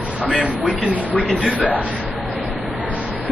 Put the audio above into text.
I mean, we can do that.